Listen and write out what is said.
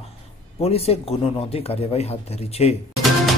પોલીસે ગુનો નોંધી કાર્યવાહી હાથ ધરી છે.